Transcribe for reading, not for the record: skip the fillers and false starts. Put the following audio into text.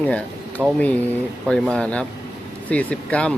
เนี่ยเขามีปริมาณนะครับ 40 กรัม